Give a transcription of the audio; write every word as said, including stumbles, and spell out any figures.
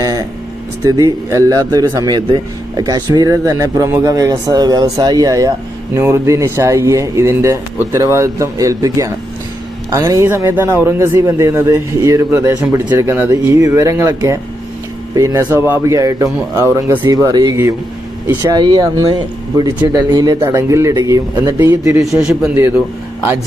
സ്ഥിതി അല്ലാത്തൊരു സമയത്ത് കാശ്മീരിലെ തന്നെ പ്രമുഖ വ്യവസ വ്യവസായിയായ നൂറുദ്ദീൻ ഇഷായിയെ ഇതിന്റെ ഉത്തരവാദിത്വം ഏൽപ്പിക്കുകയാണ്. അങ്ങനെ ഈ സമയത്താണ് ഔറംഗസീബ് എന്ത് ചെയ്യുന്നത്, ഈ ഒരു പ്രദേശം പിടിച്ചെടുക്കുന്നത്. ഈ വിവരങ്ങളൊക്കെ പിന്നെ സ്വാഭാവികമായിട്ടും ഔറംഗസീബ് അറിയുകയും ഇഷായി അന്ന് പിടിച്ച് ഡൽഹിയിലെ തടങ്കലിലിടുകയും എന്നിട്ട് ഈ തിരുശേഷിപ്പ് എന്ത് ചെയ്തു?